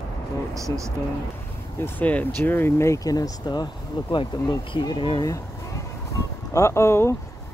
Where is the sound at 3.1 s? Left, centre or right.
Left.